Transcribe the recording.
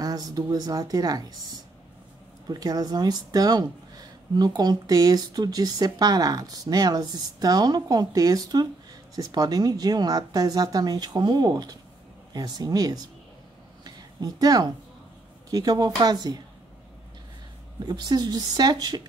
As duas laterais, porque elas não estão no contexto de separados, né? Elas estão no contexto, vocês podem medir, um lado tá exatamente como o outro, é assim mesmo. Então, o que que eu vou fazer? Eu preciso de 7